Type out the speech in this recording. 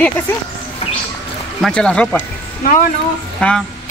¿Dije que sí? Mancha la ropa. No, no. Ah.